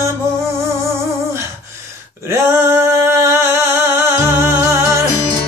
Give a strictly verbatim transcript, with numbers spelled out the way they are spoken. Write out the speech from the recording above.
Enamorar.